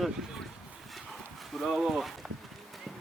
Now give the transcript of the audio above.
Bravo.